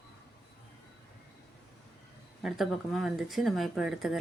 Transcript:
அடுத்த பக்கமாக வந்துச்சு. நம்ம இப்போ எடுத்தது.